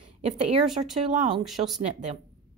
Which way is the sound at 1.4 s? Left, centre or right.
Centre.